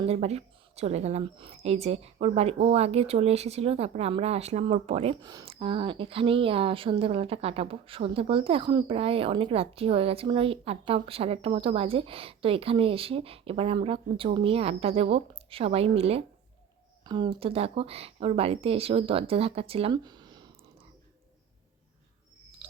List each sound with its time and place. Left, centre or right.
0.0 s a woman's voice: right